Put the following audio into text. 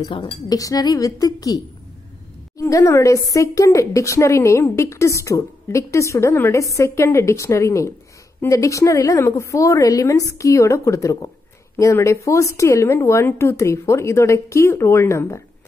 Dictionary with key. இங்க நம்மளுடைய second dictionary name dict stud. Dict stud நம்மளுடைய second dictionary name. இந்த டிக்ஷனரியில நமக்கு 4 எலிமெண்ட்ஸ் கீயோட கொடுத்துருக்கோம். இங்க நம்மளுடைய ஃபர்ஸ்ட் எலிமெண்ட் 1 2 3 4, இதோட key roll number.